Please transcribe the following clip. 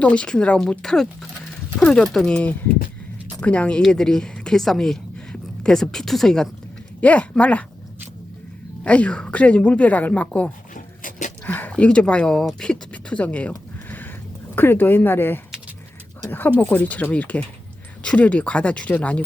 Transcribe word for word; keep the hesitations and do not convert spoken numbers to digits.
운동시키느라고 뭐 틀어, 풀어줬더니 그냥 얘들이 개싸움이 돼서 피투성이가, 예, 말라. 아휴, 그래야지 물벼락을 맞고. 아, 이거 좀 봐요. 피, 피투성이에요. 그래도 옛날에 허머거리처럼 이렇게 출혈이 과다 출혈 아니고.